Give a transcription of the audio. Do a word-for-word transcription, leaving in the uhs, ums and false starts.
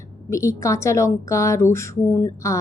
এই কাঁচা লঙ্কা, রসুন।